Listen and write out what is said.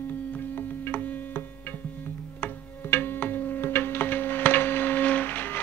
(no speech)